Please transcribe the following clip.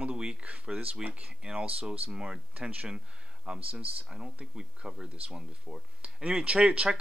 Of the week for this week, and also some more attention, since I don't think we've covered this one before. Anyway, check.